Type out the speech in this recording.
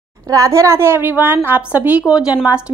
Radhe Radhe everyone, आप सभी को जन्माष्टमी।